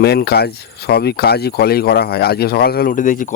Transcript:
Main কাজ, সবই কাজই কলেই করা হয়। আজকে সকাল সকাল উঠে দেখছি।